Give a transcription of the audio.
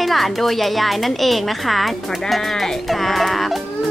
หลานโดยยายๆนั่นเองนะคะ พอได้ ครับ